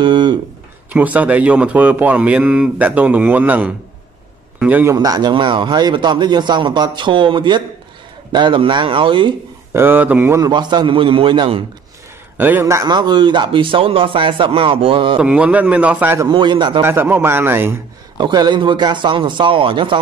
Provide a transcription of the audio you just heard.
ឈ្មោះសិស្សដែលយកមកធ្វើព័ត៌មានតាក់ទងទម្ងន់ហ្នឹងយើងយកមកដាក់អញ្ចឹងមកហើយបន្តទៀតយើងសង់បន្ទាត់ឈរមួយទៀតដែលតំណាងឲ្យទម្ងន់របស់សិស្សនីមួយៗហ្នឹងឥឡូវយើងដាក់មកគឺដាក់ពី0ដល់40មកព្រោះទម្ងន់វាមានដល់41យើងដាក់ទៅ40មកបានហើយ។ OK ឥឡូវយើងធ្វើការសង់សសរអញ្ចឹងសង់។